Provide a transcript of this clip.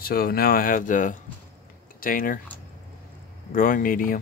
So now I have the container, growing medium.